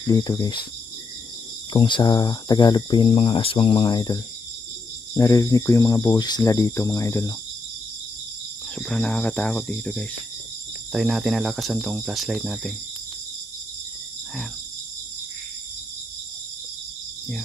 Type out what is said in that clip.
Dito guys. Kung sa Tagalog pa yun mga aswang mga idol. Naririnig ko yung mga boses nila dito mga idol, no? Sobrang nakakatakot dito guys. Try natin nalakasan tong flashlight natin. Ayan. Yan.